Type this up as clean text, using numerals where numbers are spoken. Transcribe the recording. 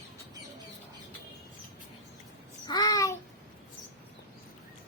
Hi.